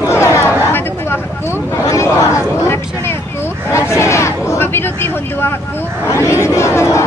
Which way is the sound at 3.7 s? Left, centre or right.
Left.